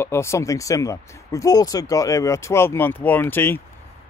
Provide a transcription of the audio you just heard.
Or something similar. We've also got, there we are, 12-month warranty.